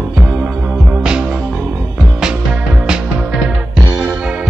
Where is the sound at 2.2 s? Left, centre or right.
Centre.